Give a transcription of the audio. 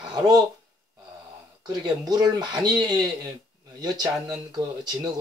바로 그렇게 물을 많이 여치 않는 그 진흙.